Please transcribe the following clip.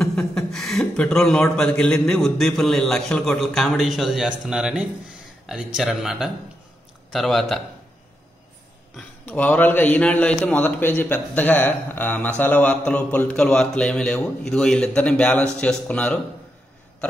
Petrol 110కి వెళ్ళింది, ఉద్దీపనలు లక్షల కోట్ల కామెడీ షోలు చేస్తున్నారని అది ఇచ్చారనమాట. తర్వాత ఓవరాల్గా ఈనాడులో అయితే మొదటి పేజీ పెద్దగా మసాలా వార్తలు, పొలిటికల్ వార్తలు ఏమీ లేవు. ఇదిగో వీళ్ళిద్దరిని బ్యాలెన్స్ చేసుకున్నారు.